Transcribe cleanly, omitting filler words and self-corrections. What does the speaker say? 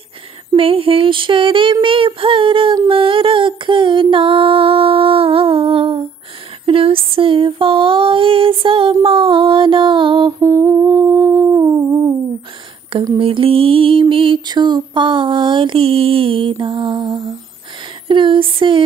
महशर में भरम रखना, रुसवाए ज़माना हूँ कमली में छुपा लेना। रुस।